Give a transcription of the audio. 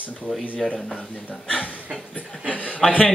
Simple or easy, I don't know, I've never done it. I can.